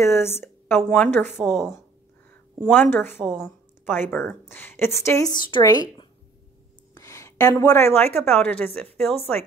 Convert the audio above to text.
Is a wonderful, wonderful fiber. It stays straight. And what I like about it is it feels like